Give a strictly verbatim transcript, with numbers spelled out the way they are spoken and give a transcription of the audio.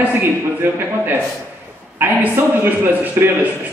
É o seguinte, vou dizer o que acontece. A emissão de luz pelas estrelas, as